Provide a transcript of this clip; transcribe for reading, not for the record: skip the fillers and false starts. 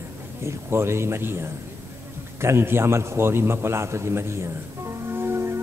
Il cuore di Maria. Cantiamo al cuore immacolato di Maria.